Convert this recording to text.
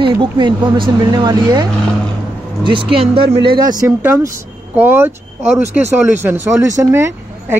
ई book में information मिलने वाली है, जिसके अंदर मिलेगा सिम्टम्स, कॉज और उसके सॉल्यूशन। सॉल्यूशन में।